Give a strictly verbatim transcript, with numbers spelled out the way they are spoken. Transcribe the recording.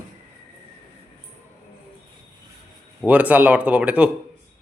वर चालला वाटतं बाबडे तो.